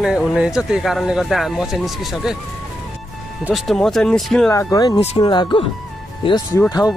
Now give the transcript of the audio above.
हुनेछ, त्यही कारणले गर्दा म चाहिँ निस्किसकेँ। जस्ट म चाहिँ निस्किन लागेको है, निस्किन लागेको। यस यो ठाउँ।